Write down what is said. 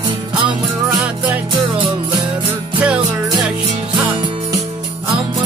I'm gonna write that girl a letter, tell her that she's hot. I'm gonna